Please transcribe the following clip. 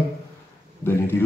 del Instituto.